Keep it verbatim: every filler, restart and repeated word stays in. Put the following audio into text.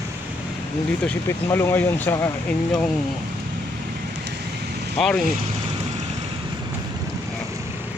Nandito si Petmalu ngayon sa inyong hari.